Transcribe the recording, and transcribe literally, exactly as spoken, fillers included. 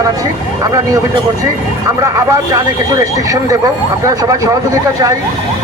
জানাচ্ছি, আমরা নিয়মিত করছি। আমরা আবার যানে কিছু রেস্ট্রিকশন দেব, আপনারা সবাই সহযোগিতা চাই।